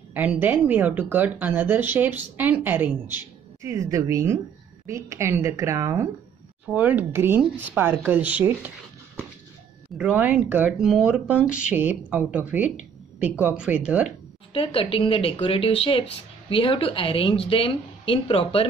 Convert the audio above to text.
And then we have to cut another shapes and arrange. This is the wing, beak and the crown. Fold green sparkle sheet. Draw and cut Morpankh shape out of it. Peacock feather. After cutting the decorative shapes, we have to arrange them in proper